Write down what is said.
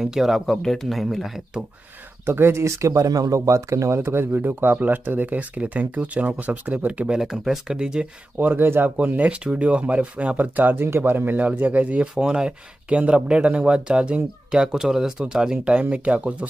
किया और आपको अपडेट नहीं मिला है। तो गाइज इसके बारे में हम लोग बात करने वाले हैं। तो गाइज वीडियो को आप लास्ट तक देखें, इसके लिए thank you. Channel को सब्सक्राइब करके bell icon press कर दीजिए। और गाइज आपको नेक्स्ट वीडियो हमारे यहाँ पर चार्जिंग के बारे में मिलने वाली है। गाइज ये फ़ोन आए के अंदर अपडेट आने के बाद चार्जिंग क्या कुछ हो रहा है दोस्तों, चार्जिंग टाइम में क्या कुछ।